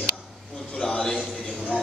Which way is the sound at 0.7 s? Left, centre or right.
Centre.